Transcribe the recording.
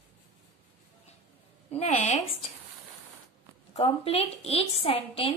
Next, complete each sentence.